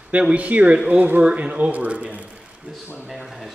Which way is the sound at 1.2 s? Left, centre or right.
Right.